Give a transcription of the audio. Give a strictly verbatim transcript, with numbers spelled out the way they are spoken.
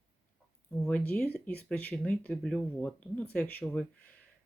у воді і спричинити блювоту. Ну, це якщо ви